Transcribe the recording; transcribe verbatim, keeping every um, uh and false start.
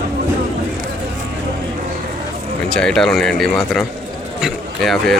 మంచి ఐటాలు ఉన్నాయండి మాత్రం. యాభై.